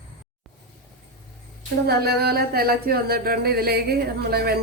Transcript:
ഇവിടെ നല്ലതുപോലെ തിളച്ച് വന്നിട്ടുണ്ട്. ഇതിലേക്ക് നമ്മൾ